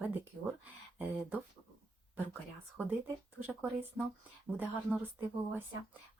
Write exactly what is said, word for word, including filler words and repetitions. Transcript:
Педикюр, е, до перукаря сходити дуже корисно, буде гарно рости волосся.